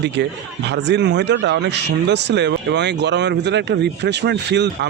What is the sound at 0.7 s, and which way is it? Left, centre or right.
Speech, right.